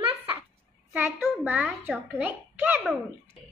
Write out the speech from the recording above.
Masak. Satu bar coklat Cadbury.